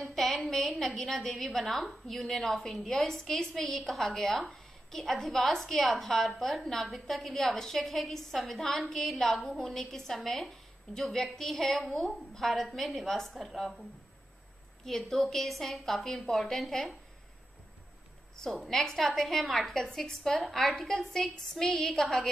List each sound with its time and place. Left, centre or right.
0.0 s a woman's voice: centre
14.9 s a woman's voice: centre
18.4 s a woman's voice: centre